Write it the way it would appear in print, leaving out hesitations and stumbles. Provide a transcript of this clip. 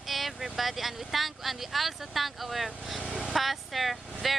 Everybody, and we also thank our pastor very.